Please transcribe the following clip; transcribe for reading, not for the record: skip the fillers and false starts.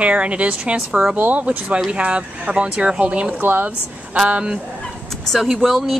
Hair, and it is transferable, which is why we have our volunteer holding him with gloves. So he will need